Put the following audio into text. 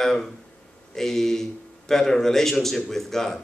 Have a better relationship with God.